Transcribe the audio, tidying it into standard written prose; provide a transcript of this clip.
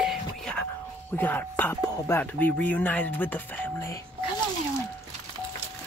Okay, we got Papo about to be reunited with the family. Come on, little one.